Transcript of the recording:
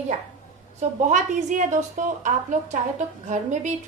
या सो बहुत इजी है दोस्तों, आप लोग चाहे तो घर में भी।